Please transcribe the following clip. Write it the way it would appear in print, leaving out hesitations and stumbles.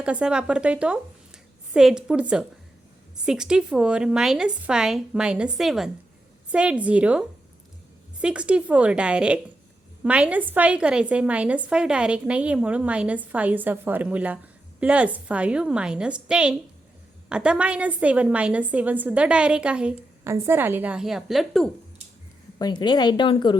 कसा वापरतोय तो? सेट पुढचं 64 minus 5 minus 7, set 0, 64 direct, minus 5 करायचं आहे. मायनस 5 डायरेक्ट नाही आहे, म्हणून मायनस फाईव्हचा formula plus 5 minus 10. आता मायनस 7, मायनस 7सुद्धा डायरेक्ट आहे. आन्सर आलेला आहे आपलं 2. आपण इकडे राईट डाऊन करू.